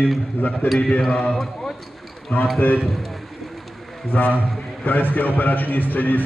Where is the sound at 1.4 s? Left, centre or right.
Centre.